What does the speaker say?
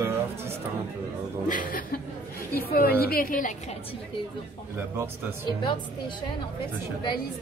Artiste hein, un peu hein, dans le... Il faut libérer la créativité des enfants. Et la board station. Et Bird Station, en fait, c'est une balise.